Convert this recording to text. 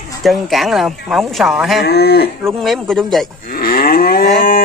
Chân cản là móng sò ha, lúng miếm cô chú anh chị.